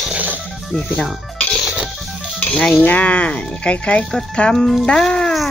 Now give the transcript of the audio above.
นี่พี่น้อง ง่ายๆ ใครๆ ก็ทำได้